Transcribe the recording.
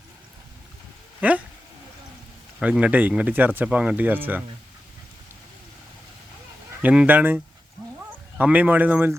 അത് ഇങ്ങോട്ട് ചേർച്ചപ്പോൾ അങ്ങോട്ട് ചേർച്ചതാ. എന്താണ് അമ്മയും മാളിയും തമ്മിൽ?